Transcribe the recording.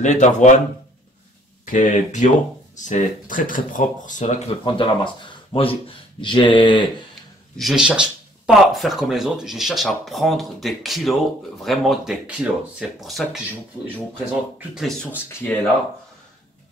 Lait d'avoine qui est bio, c'est très très propre, cela qui veut prendre de la masse. Moi, je cherche pas à faire comme les autres, je cherche à prendre des kilos, vraiment des kilos. C'est pour ça que je vous présente toutes les sources qui est là.